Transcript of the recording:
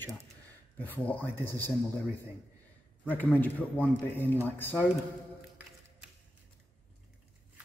Before I disassembled everything. Recommend you put one bit in like so.